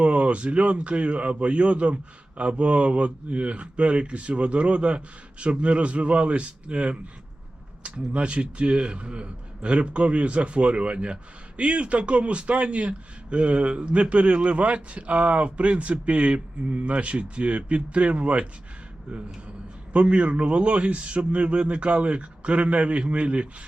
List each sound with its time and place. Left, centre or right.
0.0 s a man's voice: right
19.9 s a man's voice: right